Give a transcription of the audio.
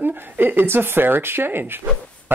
It's a fair exchange.